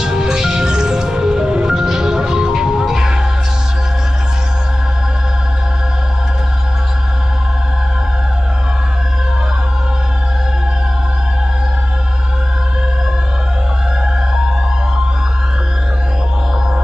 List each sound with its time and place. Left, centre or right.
0.0 s music: centre